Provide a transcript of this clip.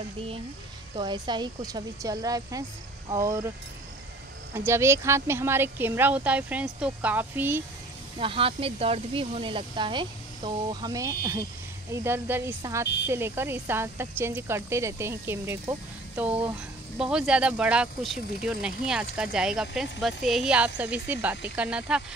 रख दिए हैं। तो ऐसा ही कुछ अभी चल रहा है फ्रेंड्स। और जब एक हाथ में हमारे कैमरा होता है फ्रेंड्स तो काफ़ी हाथ में दर्द भी होने लगता है, तो हमें इधर उधर इस हाथ से लेकर इस हाथ तक चेंज करते रहते हैं कैमरे को। तो बहुत ज़्यादा बड़ा कुछ वीडियो नहीं आज का जाएगा फ्रेंड्स, बस यही आप सभी से बातें करना था।